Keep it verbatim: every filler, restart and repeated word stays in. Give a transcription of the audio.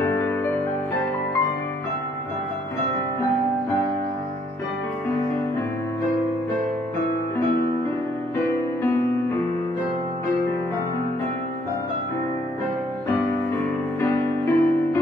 (no speech)